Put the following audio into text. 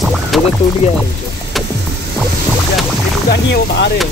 ये तो टूट गया है। ये टूटा नहीं है, वो बाहर है।